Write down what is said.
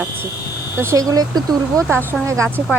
তো সেগুলো একটু তুলবো, তার সঙ্গে গাছে।